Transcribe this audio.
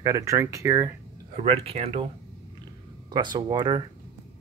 Got a drink here, a red candle, glass of water.